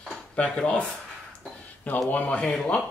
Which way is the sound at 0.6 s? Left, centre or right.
Centre.